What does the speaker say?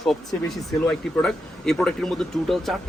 সবচেয়ে বেশি সেল হওয়া একটি প্রোডাক্ট। এই প্রোডাক্টের মধ্যে টোটাল চারটা।